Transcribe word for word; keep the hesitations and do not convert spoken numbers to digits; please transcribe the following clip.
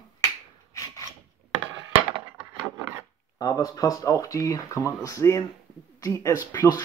Aber es passt auch die, kann man das sehen, die S Plus.